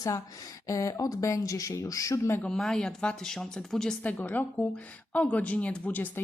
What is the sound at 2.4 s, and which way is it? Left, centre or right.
Speech, centre.